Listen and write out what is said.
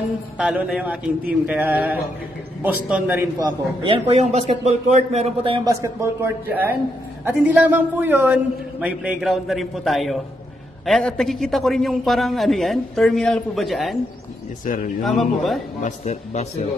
Talo na yung aking team, kaya Boston na rin po ako. Ayan po yung basketball court. Meron po tayong basketball court dyan. At hindi lamang po yun, may playground na rin po tayo. Ayan, at nakikita ko rin yung parang ano yan, terminal po ba dyan? Yes, sir. Yung Tama po ba? Bus, sir.